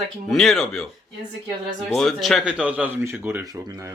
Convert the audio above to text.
Takim Nie robią. Języki od razu. Bo Czechy to od razu mi się góry przypominają.